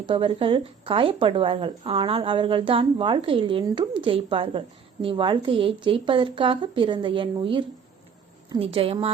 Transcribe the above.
நினைப்பவர்கள் காயப்படுவார்கள். ஆனால் அவர்கள்தான் வாழ்க்கையில் என்றும் ஜெயிப்பார்கள். நீ வாழ்க்கையை ஜெயிப்பதற்காக பிறந்த என் உயிர். நீ ஜெயமாக.